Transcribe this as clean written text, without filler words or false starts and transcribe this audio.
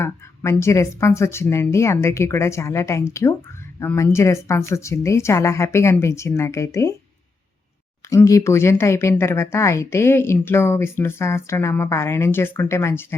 మంచి రెస్పాన్స్ వచ్చిందండి. అందరికీ కూడా చాలా thank you. మంచి రెస్పాన్స్ వచ్చింది, చాలా హ్యాపీగా అనిపించింది నాకైతే. ఇంక ఈ పూజ అంతా అయిపోయిన తర్వాత అయితే ఇంట్లో విష్ణు సహస్రనామ పారాయణం చేసుకుంటే మంచిది.